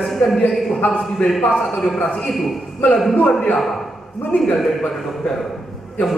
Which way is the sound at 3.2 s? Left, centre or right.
Left.